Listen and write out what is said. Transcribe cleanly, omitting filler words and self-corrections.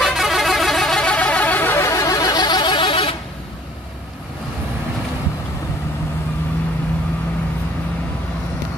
(no speech)